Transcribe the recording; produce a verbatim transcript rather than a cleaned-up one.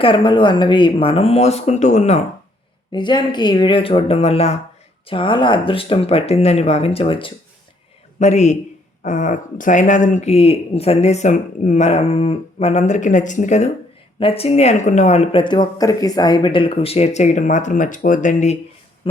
కర్మలు అన్నవి మనం మోసుకుంటూ ఉన్నాం. నిజానికి ఈ వీడియో చూడడం వల్ల చాలా అదృష్టం పట్టిందని భావించవచ్చు. మరి సాయినాథునికి సందేశం మనం మనందరికీ నచ్చింది కదా. నచ్చింది అనుకున్న వాళ్ళు ప్రతి ఒక్కరికి సాయి బిడ్డలకు షేర్ చేయడం మాత్రం మర్చిపోవద్దండి.